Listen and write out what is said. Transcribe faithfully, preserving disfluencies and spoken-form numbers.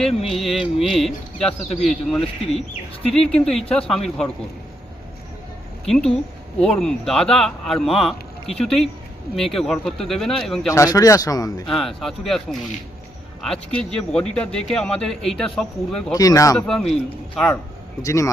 মেয়ে মেয়ে যার সাথে বিয়ে হয়েছিল, মানে স্ত্রী, স্ত্রীর কিন্তু ইচ্ছা স্বামীর ঘর করবে, কিন্তু ওর দাদা আর মা কিছুতেই মেয়েকে ঘর করতে দেবে না এবং জামাই শাশুড়ি আর সম্বন্ধে। হ্যাঁ, শাশুড়ি আর সম্বন্ধে। আজকে যে বডিটা দেখে আমাদের এইটা সব পূর্বের ঘটনার নাম? সাথে পুরো মিল। আর যিনি।